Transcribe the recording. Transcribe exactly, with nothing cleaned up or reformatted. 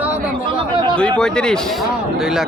দুই পঁয়ত্রিশ, দুই লাখ।